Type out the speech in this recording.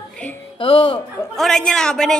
Oh, orangnya lah apa nih?